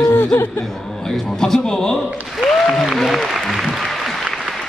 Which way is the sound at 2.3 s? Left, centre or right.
Centre.